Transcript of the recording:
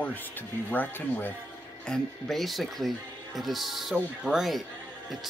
Force to be reckoned with. And basically, it is so bright. It's